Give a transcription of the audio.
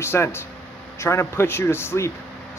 Trying to put you to sleep.